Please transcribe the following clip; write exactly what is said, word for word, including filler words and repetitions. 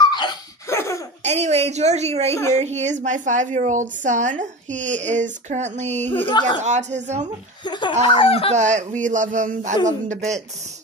Anyway, Georgie right here, he is my five-year-old son. He is currently, he, he has autism, um, but we love him. I love him to bits.